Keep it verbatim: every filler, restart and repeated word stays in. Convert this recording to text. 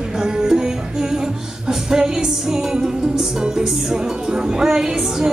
But lately, her face seems slowly sinking, wasting.